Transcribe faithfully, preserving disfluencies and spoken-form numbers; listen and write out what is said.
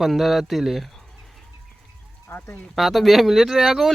પંદર હતી લે. આ તો આ તો બે મિનિટ રહ્યા કહું.